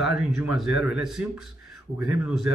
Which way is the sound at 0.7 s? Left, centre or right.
Left.